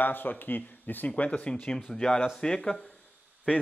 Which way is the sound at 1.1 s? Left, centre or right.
Left.